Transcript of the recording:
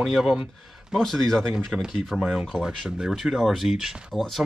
of them. Most of these I think I'm just going to keep for my own collection. They were $2 each. Some